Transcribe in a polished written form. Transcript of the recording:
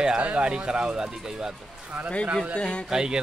यार गाड़ी खराब हो जाती कई बार तो। कई गिरते हैं, कई।